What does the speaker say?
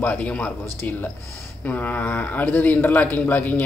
அதிகமாக இருக்கும் ஸ்டீலில். அடுத்தது இன்டர்லாக்கிங் பிளாக்கிங்.